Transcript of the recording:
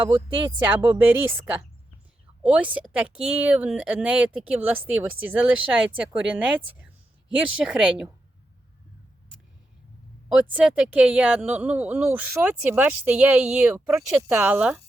Славутиця або берізка. Ось такі в неї такі властивості. Залишається корінець гірше хреню. Оце таке я ну, в шоці, бачите, я її прочитала.